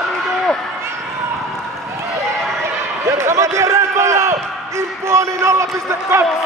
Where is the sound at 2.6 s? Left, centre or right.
Right.